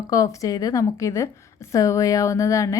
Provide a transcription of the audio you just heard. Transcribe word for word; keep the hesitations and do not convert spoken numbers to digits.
Of ചെയ്ത് നമുക്കിത് serve ചെയ്യാവുന്നതാണ്.